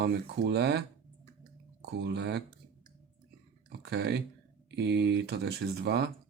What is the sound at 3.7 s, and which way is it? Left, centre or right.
Speech, right.